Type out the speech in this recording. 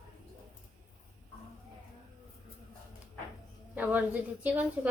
আবার যদি চিকন চিকন।